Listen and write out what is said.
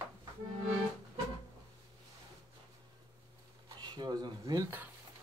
Еще один вельт.